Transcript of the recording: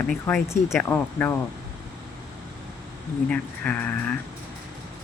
ไม่ค่อยที่จะออกดอก นี่นะคะ